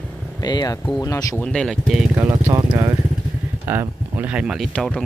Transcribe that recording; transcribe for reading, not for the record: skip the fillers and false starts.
Peb kuj noj su ua ntej lawm ces nkawd los txog nkawd ua li hais mam li rau rau.